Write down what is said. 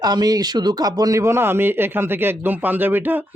আমি শুধু কাপড় নিব না, আমি এখান থেকে একদম পাঞ্জাবিটা।